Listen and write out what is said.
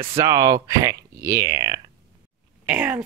So, yeah. And